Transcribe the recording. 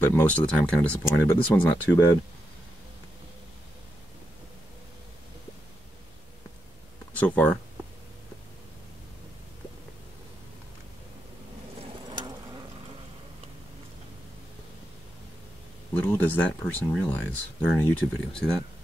But most of the time kind of disappointed. But this one's not too bad. So far. Little does that person realize they're in a YouTube video. See that?